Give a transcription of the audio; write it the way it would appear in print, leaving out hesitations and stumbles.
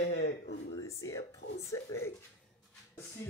Ooh, see it pulsating. See.